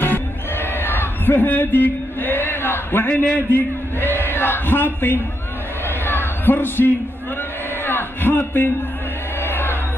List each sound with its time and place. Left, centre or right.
0.0 s music: left
3.2 s a man's voice: left
5.9 s a sound: left
9.4 s music: left